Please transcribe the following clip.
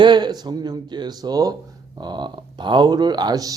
성령께서 바울을